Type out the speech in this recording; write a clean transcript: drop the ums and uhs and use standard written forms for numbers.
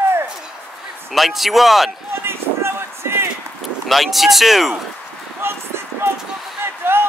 91. 92.